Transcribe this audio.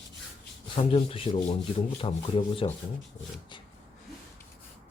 3점 투시로 원기둥부터 한번 그려보자고. 이렇게.